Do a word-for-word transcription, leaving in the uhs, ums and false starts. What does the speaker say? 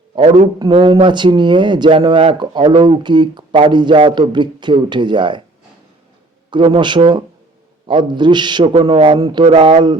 অরূপ মৌমাছি নিয়ে যেন এক অলৌকিক পারিজাত বৃক্ষে উঠে যায়। ক্রমশ অদৃশ্য কোনো অন্তরাল।